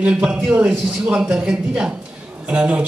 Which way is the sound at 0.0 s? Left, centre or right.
Centre.